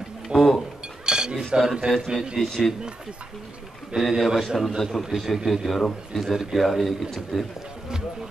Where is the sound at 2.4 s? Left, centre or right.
Centre.